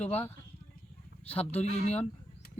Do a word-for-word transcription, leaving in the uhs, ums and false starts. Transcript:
Sabdari union.